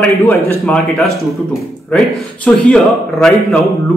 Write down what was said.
I do, I just mark it as 2 to 2, right? So here right now, look